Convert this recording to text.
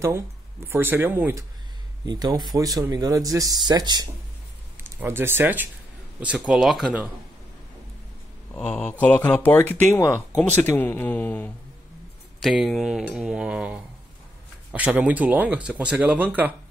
Então forçaria muito. Então foi, se eu não me engano, a 17. A 17, você coloca na porca e tem uma. Como você tem uma, a chave é muito longa, você consegue alavancar.